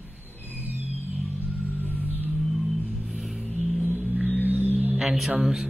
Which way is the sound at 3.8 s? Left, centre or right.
Right.